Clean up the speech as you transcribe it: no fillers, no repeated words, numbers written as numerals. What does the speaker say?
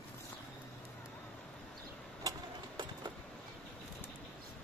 (no speech)